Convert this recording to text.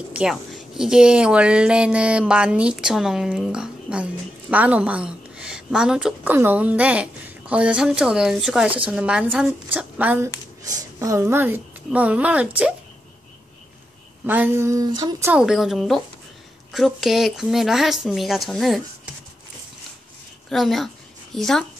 드릴게요. 이게 원래는 12,000원인가? 10,000원, 10,000원. 10,000원 조금 넘은데 거기서 3,500원 추가해서 저는 13,000, 얼마였지? 13,500원 정도? 그렇게 구매를 하였습니다, 저는. 그러면 이상.